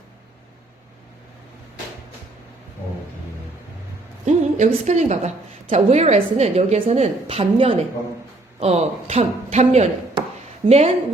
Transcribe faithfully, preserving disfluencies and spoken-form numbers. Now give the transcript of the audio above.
어디? 음, 여기 스펠링 봐봐. 자, whereas는 여기에서는 반면에, 어, 반, 반면에. Men.